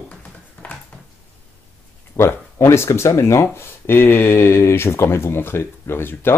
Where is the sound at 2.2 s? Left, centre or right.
Left.